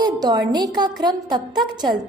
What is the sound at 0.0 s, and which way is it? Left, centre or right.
A woman's voice, centre.